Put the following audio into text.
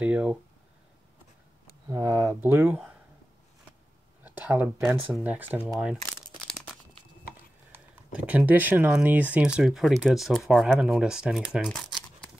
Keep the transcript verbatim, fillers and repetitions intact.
Uh, blue. Tyler Benson next in line. The condition on these seems to be pretty good so far. I haven't noticed anything.